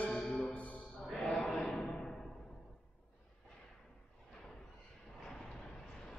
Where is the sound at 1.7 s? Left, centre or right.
Centre.